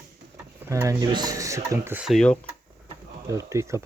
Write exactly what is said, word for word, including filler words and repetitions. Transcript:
Herhangi bir sıkıntısı yok. Örtüyü kapat.